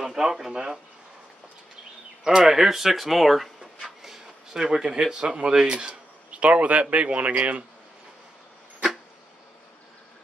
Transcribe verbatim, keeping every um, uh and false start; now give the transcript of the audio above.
I'm talking about. Alright, here's six more. See if we can hit something with these. Start with that big one again.